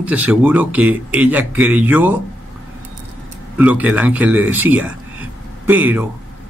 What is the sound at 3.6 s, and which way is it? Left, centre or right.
Speech, centre.